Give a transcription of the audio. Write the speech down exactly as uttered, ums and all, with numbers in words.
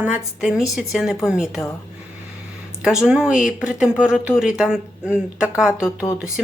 дванадцятий місяць я не помітила. Кажу, ну і при температурі там м, така-то, то до.